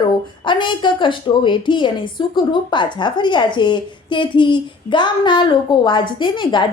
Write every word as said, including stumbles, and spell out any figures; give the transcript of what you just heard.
અનેક કષ્ટો વેઠી અને સુખરૂપ પાછા ફર્યા છે. તેથી ગામના લોકો વાજતે ને ગાજતે.